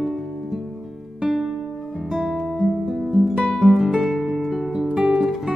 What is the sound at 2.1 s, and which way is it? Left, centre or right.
Music, centre.